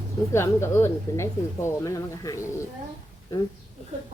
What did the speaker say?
มันเกลือมันก็เอิ้นขึ้นได้สื่อโคมันแล้วมันก็หาย อืม